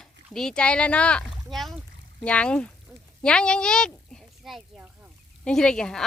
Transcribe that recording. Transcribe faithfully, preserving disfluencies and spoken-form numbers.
ดีใจแล้วเนาะ ยัง ยังยังยังอีก ไม่ได้เกี่ยวข้าว ยังคิดได้กี่